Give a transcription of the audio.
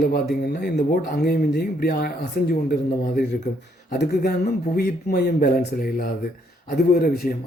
பார்த்தீங்கன்னா இந்த போட் அங்கேயும் இங்கேயும் இப்படி அசைஞ்சு கொண்டு இருந்த மாதிரி இருக்கும். அதுக்கு காரணம் புவியீர்ப்பு மையம் பேலன்ஸில் இல்லாது, அது வேறு விஷயம்.